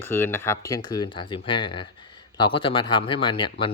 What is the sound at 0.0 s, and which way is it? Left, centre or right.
Speech, centre.